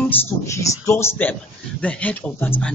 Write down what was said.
To his doorstep the head of that animal.